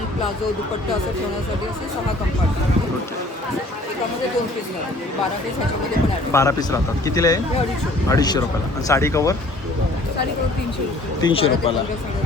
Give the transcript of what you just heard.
Palazzo, दुपट्टा असं ठेवण्यासाठी असे सहा कंपार्टमेंट. एकामध्ये दोन पीस राहतात, म्हणजे 12 पीस ह्याच्यामध्ये पण आहे. 12 पीस राहतात. कितीला आहे? हे 250. 250 रुपयाला. आणि साडी कवर? साडी कवर 300 रुपये. 300 रुपयाला.